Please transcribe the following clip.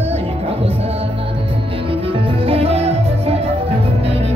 ይካጎሰና።